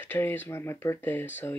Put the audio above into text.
Today is my birthday, so.